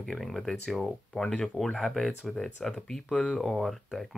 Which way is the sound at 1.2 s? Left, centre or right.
Centre.